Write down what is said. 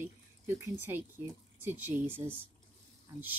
Who can take you to Jesus and